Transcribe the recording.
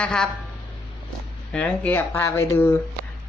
ครับ เกียบพาไปดู